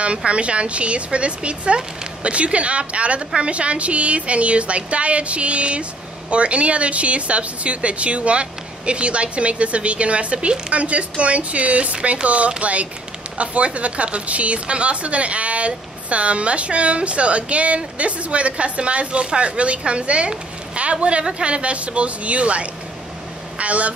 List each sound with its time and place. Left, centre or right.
0.0 s a woman's voice: right